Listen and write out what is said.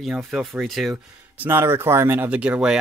feel free to. It's not a requirement of the giveaway.